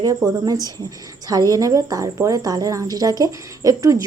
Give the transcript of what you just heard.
প্রথমে ছাড়িয়ে নেবে, তারপরে তালের আঁটিটাকে একটু।